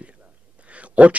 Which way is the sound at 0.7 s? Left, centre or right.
Right.